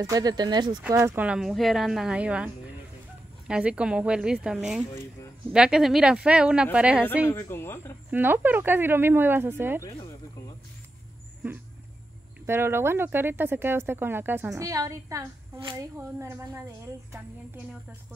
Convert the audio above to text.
Después de tener sus cosas con la mujer andan ahí, va. Así como fue Luis también. Vea que se mira feo una pareja así. No me fui con otra. No, pero casi lo mismo ibas a hacer. No, yo no me fui con otra. Pero lo bueno que ahorita se queda usted con la casa, ¿no? Sí, ahorita, como dijo una hermana de él, también tiene otras cosas.